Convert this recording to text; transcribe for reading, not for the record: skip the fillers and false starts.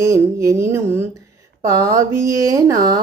எனினும் பாவியேன்.